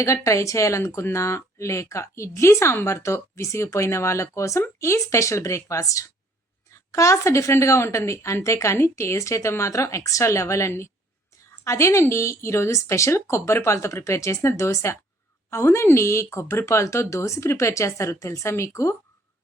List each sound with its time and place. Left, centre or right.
0.0 s speech: left